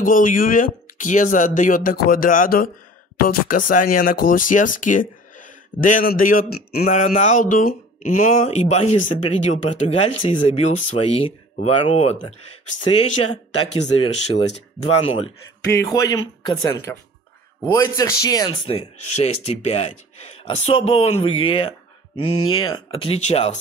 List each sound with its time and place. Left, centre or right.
0.0 s speech: left